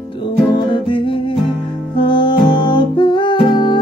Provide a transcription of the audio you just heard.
Don't wanna be all.